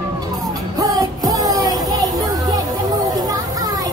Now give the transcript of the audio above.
Hey, hey, hey, look at the moving eye.